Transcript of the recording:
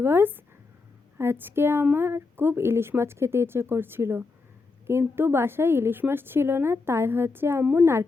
আজকে আমার খুব ইলিশ মাছ খেতে ইচ্ছে করছিল, কিন্তু বাসায় ইলিশ মাছ ছিল না, তাই হচ্ছে আম্মু।